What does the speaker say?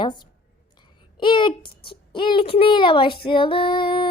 İlk neyle başlayalım?